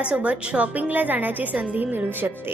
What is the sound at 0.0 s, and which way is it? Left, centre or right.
A woman's voice, right.